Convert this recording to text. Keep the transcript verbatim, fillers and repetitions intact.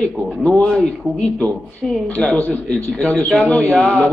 Seco, no hay juguito. Sí. Claro. Entonces el chilcano, El chilcano es un buen, ya una.